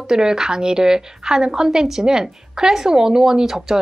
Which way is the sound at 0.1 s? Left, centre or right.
Centre.